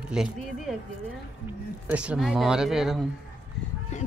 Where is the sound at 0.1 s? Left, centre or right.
Centre.